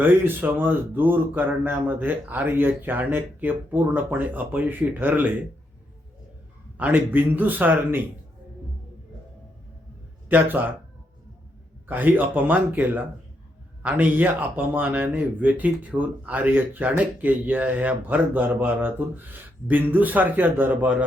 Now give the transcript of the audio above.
गैरसमज दूर करण्यामध्ये आर्य चाणक्य पूर्णपणे अपयशी ठरले आणि बिंदुसारनी त्याचा काही अपमान केला आणि या अपमानाने व्यथित होऊन आर्य चाणक्य जे आहे ह्या भर दरबारातून बिंदुसारच्या दरबारात.